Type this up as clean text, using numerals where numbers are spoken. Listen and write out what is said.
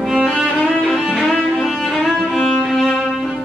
(no speech)